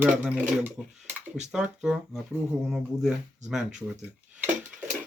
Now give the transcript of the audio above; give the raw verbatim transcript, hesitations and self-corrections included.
Вернемо вилку ось так, то напругу воно буде зменшувати.